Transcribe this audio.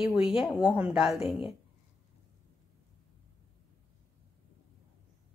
हुई है वो हम डाल देंगे।